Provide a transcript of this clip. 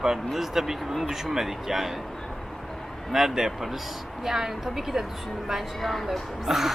Yapardınız? Tabii ki bunu düşünmedik yani. Nerede yaparız? Yani tabii ki de düşündüm ben, Çırağan'da yaparız.